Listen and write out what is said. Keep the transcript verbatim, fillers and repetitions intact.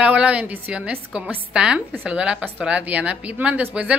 Hola, bendiciones, ¿cómo están? Les saluda la pastora Diana Pittman. Después de